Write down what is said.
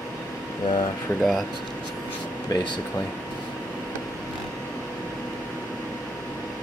Yeah, I forgot, basically.